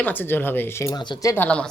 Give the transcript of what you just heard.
মাছের ঝোল হবে, সেই মাছ হচ্ছে ঢালা মাছ।